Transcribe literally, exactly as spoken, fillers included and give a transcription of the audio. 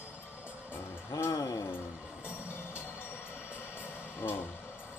Aha. Oh.